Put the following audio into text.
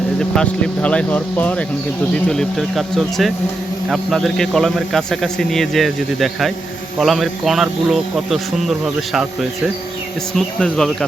এই যে first lift ঢালাই হওয়ার পর এখন কিন্তু দ্বিতীয় লিফটের কাজ চলছে। আপনাদেরকে কলামের কাছাকাছি নিয়ে যেয়ে যদি দেখায়, কলামের কর্নারগুলো কত সুন্দরভাবে শার্প হয়েছে, স্মুথনেসভাবে কাজ।